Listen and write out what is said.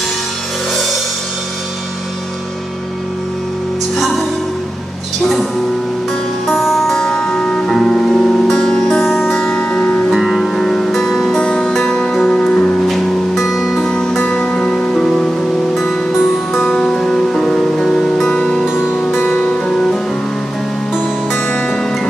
再见。